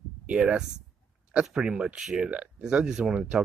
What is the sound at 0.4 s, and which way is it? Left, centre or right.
Speech, centre.